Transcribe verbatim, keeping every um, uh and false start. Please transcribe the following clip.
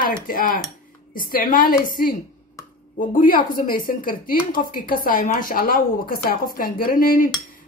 Maaragtay, aa isticmaalaysiin waa guryaha ku samaysan kartiin. Qofkii kasaayo, maasha Allah, wuuba kasaaya. Qofkaan garanaynin.